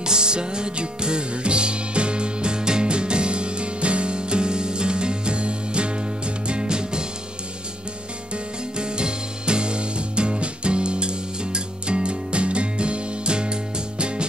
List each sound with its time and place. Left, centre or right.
0.0 s music: right
8.7 s music: right